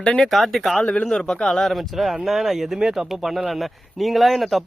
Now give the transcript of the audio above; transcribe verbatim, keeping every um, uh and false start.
உடனே கார்த்தி காலில் விழுந்து ஒரு பக்கம் அழ ஆரம்பிச்சிட, அண்ணா நான் எதுவுமே தப்பு பண்ணல அண்ணா, நீங்களா என்ன தப்பு.